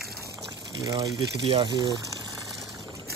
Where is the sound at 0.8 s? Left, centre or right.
Right.